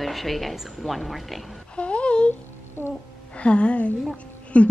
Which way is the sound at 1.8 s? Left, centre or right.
Left.